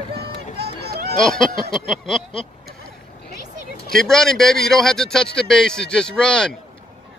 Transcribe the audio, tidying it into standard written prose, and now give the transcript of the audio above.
Oh. Keep running, baby. You don't have to touch the bases. Just run.